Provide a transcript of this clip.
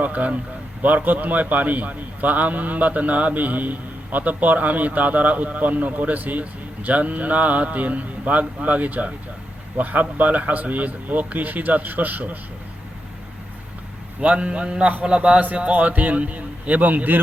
মুবারাকান, বরকতময় পানি, ফাআমবাতনা বিহি, অতঃপর আমি তা দ্বারা উৎপন্ন করেছি, জান্নাতিন, বাগিচা, ওয়া হাব্বাল হাসিদ, ও কৃষিজাত শস্য, ওয়ান নাখলা বাসিকাতিন, এবং।